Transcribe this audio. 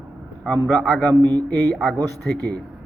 আমরা আগামী এই আগস্ট থেকে।